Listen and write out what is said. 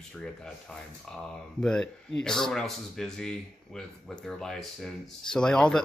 At that time. But everyone else is busy with their license. So like all the.